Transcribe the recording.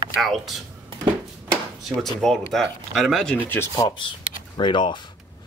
out. See what's involved with that. I'd imagine it just pops right off.